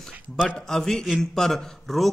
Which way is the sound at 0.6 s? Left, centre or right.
Centre.